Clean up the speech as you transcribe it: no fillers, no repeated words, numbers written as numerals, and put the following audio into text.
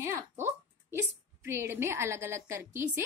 आपको इस पेड़ में अलग अलग करके इसे।